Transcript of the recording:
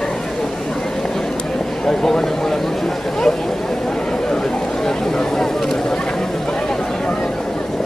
Jóvenes, buenas noches.